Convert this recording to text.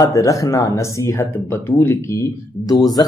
रखना नसीहत बतूल की, दोज़ख।